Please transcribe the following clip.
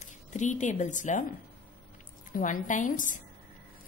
3 டேபிள்ஸில் 1 times.